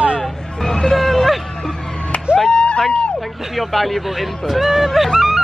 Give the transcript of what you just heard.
Thank you for your valuable input.